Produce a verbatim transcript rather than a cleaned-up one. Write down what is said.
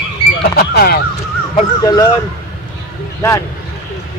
ท่านผู้เจริญ นั่น